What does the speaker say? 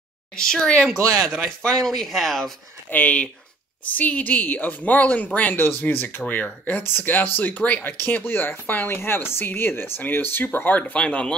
I sure am glad that I finally have a CD of Marlon Brando's music career. It's absolutely great. I can't believe I finally have a CD of this. I mean, it was super hard to find online.